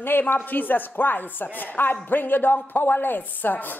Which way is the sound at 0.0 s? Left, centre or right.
Left.